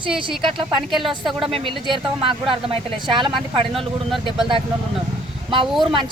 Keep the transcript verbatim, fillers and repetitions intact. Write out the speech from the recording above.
చీకట్లో పనికెళ్ళి వస్తే కూడా మేము ఇల్లు చేరుతామో మాకు కూడా అర్థమవుతలేదు. చాలా మంది పడిన వాళ్ళు కూడా ఉన్నారు, దెబ్బలు తాకిన వాళ్ళు ఉన్నారు. మా ఊరు మంచి.